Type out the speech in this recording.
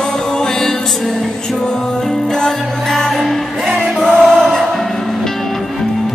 Insecure, doesn't matter anymore.